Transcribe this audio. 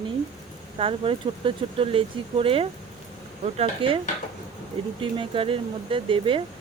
তারপরে ছোট্ট ছোট্ট লেচি করে ওটাকে রুটি মেকারের মধ্যে দেবে।